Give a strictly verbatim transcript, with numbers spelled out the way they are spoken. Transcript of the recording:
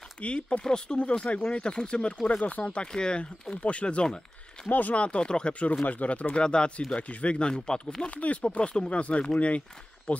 I po prostu, mówiąc najogólniej, te funkcje Merkurego są takie upośledzone. Można to trochę przyrównać do retrogradacji, do jakichś wygnań, upadków. No to jest po prostu, mówiąc najogólniej, pozycja.